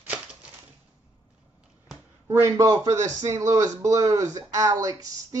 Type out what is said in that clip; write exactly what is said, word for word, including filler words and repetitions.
Rainbow for the Saint Louis Blues, Alex Steen.